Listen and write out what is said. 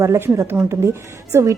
వరలక్ష్మి వ్రతం ఉంటుంది. సో